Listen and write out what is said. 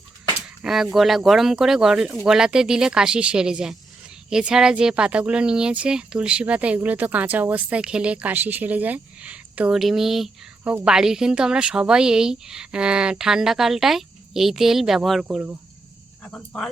গলা গরম করে গলাতে দিলে কাশি সেরে যায়। এছাড়া যে পাতাগুলো নিয়েছে তুলসী পাতা, এগুলো তো কাঁচা অবস্থায় খেলে কাশি সেরে যায়। তো রিমি হোক বাড়ির কিন্তু আমরা সবাই এই ঠান্ডাকালটায় এই তেল ব্যবহার করব। এখন।